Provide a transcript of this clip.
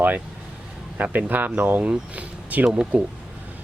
ครับเป็นภาพน้อง ชิโรมุกุ